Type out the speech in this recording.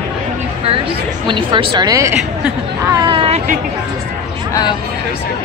When you first start it, hi. When you first start